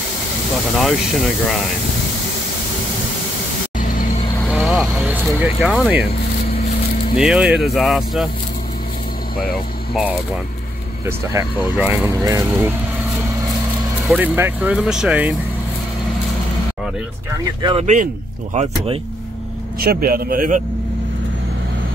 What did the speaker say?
It's like an ocean of grain. Alright, I guess we'll get going again. Nearly a disaster. Well, mild one. Just a hatful of grain on the ground. We'll put him back through the machine. Righty, let's go and get the other bin. Well, hopefully. Should be able to move it.